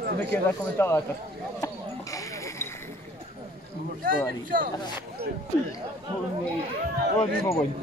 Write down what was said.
Me queda comentaba.